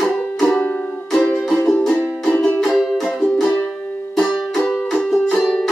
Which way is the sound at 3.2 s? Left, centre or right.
Centre.